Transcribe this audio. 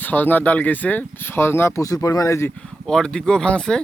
সজনার ডাল গেছে, সজনা প্রচুর পরিমাণে, এই যে অর্ধেকও ভাঙছে।